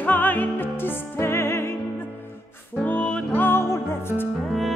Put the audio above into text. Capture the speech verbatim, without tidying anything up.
Kind disdain, for now left.